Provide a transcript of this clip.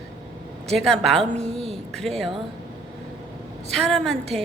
제가 마음이 그래요. 사람한테.